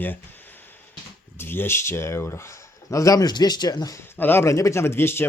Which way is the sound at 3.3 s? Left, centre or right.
Left.